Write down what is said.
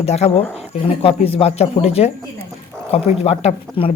দেখাবো এখানে কপিস বাচ্চা ফুটেছে, কপিস বাচ্চা মানে।